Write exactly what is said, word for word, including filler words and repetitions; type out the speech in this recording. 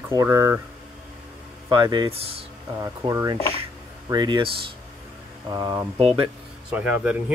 Quarter, five eighths, uh, quarter inch radius um, bowl bit. So I have that in here.